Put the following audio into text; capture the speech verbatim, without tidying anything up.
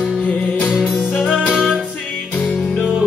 Hesitate no.